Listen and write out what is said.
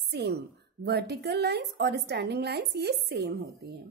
Same. Vertical lines और standing lines ये same होती हैं।